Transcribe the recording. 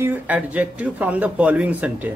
Adjective from the following sentence.